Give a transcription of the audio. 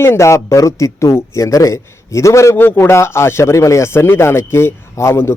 ಎಲ್ಲಿಂದ ಬರುತ್ತಿತ್ತು ಎಂದರೆ, ಇದುವರೆಗೂ ಕೂಡ ಆ ಶಬರಿಮಲೆಯ ಸನ್ನಿಧಾನಕ್ಕೆ ಆ ಒಂದು